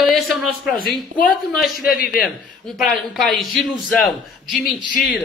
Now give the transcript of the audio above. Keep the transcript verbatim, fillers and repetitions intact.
Esse é o nosso Brasil. Enquanto nós estiver vivendo um, um país de ilusão, de mentira,